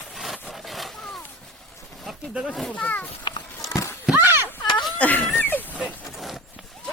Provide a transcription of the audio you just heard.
Ах ты, да.